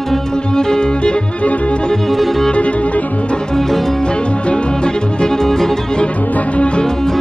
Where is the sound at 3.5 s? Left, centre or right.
Centre.